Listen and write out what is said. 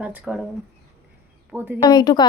কাজ করো। প্রতিদিন আমি একটু।